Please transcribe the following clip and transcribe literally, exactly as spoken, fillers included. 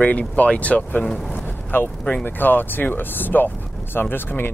Really bite up and help bring the car to a stop. So I'm just coming in.